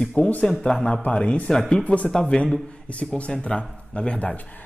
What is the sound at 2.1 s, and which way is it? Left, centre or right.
Speech, centre.